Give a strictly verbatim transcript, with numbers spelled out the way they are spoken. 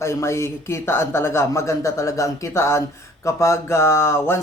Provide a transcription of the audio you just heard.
Ay may kitaan talaga, maganda talaga ang kitaan kapag uh, one.